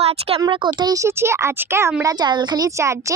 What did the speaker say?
আজকে আমরা কোথায় এসেছি? আজকে আমরা জালালখালি চার্চে।